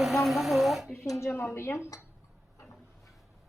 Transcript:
Buradan da hop bir fincan alayım.